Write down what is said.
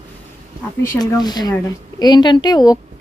అఫీషియల్గా ఉంటాయి మేడం. ఏంటంటే.